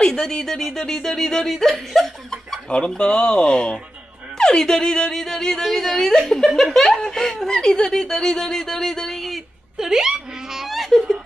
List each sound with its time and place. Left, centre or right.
0.0 s speech: centre
1.9 s chuckle: centre
2.6 s speech: left
5.6 s speech: centre
9.7 s laughter: centre